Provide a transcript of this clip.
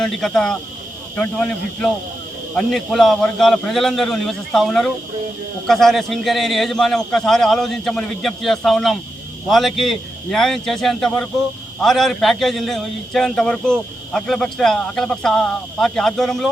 గత 21 ఫీట్లో అన్ని కుల వర్గాల ప్రజలందరూ నివసిస్తూ ఉన్నారు. ఒక్కసారి సింగరేణి యజమాని ఒక్కసారి ఆలోచించమని విజ్ఞప్తి చేస్తూ ఉన్నాం. వాళ్ళకి న్యాయం చేసేంత వరకు, ఆర్ఆర్ ప్యాకేజ్ ఇచ్చేంత వరకు అఖిలపక్ష పార్టీ ఆధ్వర్యంలో.